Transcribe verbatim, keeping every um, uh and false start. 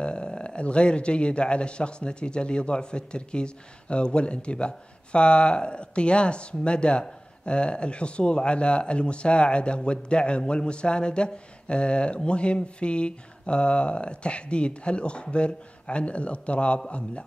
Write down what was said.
الغير جيدة على الشخص نتيجة لضعف التركيز والانتباه. فقياس مدى الحصول على المساعدة والدعم والمساندة مهم في تحديد هل أخبر عن الاضطراب أم لا.